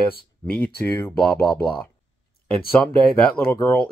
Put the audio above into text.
Me too, blah, blah, blah. And someday that little girl